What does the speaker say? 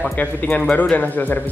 Pakai fittingan baru dan hasil servis.